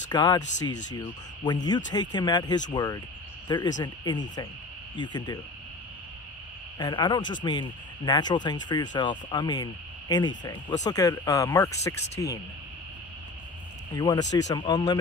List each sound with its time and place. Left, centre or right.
0.1 s speech: centre
6.8 s speech: centre
13.9 s speech: centre